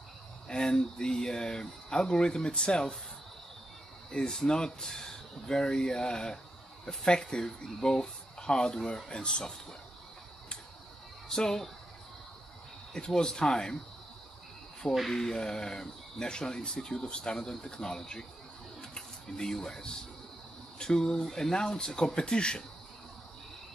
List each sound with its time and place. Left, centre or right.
0.5 s speech: centre
4.1 s speech: centre
11.2 s speech: centre
12.9 s speech: centre
15.0 s speech: centre